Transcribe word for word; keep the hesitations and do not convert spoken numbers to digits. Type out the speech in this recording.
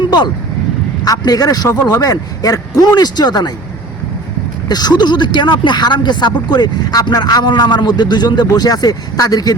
আপনি এখানে সফল হবেন এর কোনো নিশ্চয়তা নাই। শুধু শুধু কেন আপনি হারামকে সাপোর্ট করে আপনার আমল নামার মধ্যে দুজন যে বসে আছে তাদেরকে?